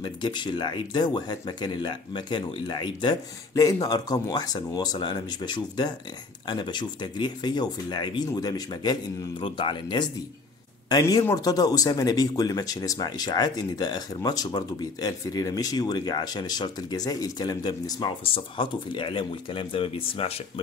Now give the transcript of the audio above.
ما تجيبش اللعيب ده وهات مكانه اللعيب ده لأن ارقامه أحسن. ووصل أنا مش بشوف ده، أنا بشوف تجريح فيا وفي اللاعبين، وده مش مجال ان نرد على الناس دي. أمير مرتضى أسامة نبيه: كل ماتش نسمع اشاعات ان ده آخر ماتش، برضه بيتقال فيريرا مشي ورجع عشان الشرط الجزائي، الكلام ده بنسمعه في الصفحات وفي الاعلام، والكلام ده ما بيتسمعش.